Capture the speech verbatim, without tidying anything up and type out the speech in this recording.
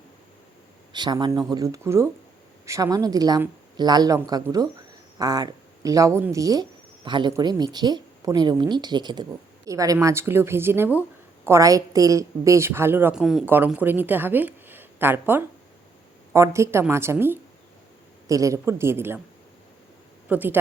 সামান্য হলুদ গুঁড়ো, সামান্য দিলাম লাল লঙ্কা গুঁড়ো আর লবণ দিয়ে ভালো করে মেখে পনেরো মিনিট রেখে দেবো। এবারে মাছগুলো ভেজে নেব। কড়াইয়ের তেল বেশ ভালো রকম গরম করে নিতে হবে। তারপর অর্ধেকটা মাছ আমি তেলের ওপর দিয়ে দিলাম। প্রতিটা।